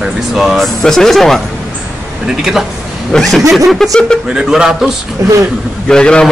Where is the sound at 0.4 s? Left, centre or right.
Centre.